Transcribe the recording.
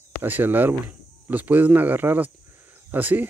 Hacia el árbol. Los pueden agarrar así.